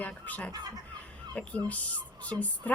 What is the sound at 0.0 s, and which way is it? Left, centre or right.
Speech, left.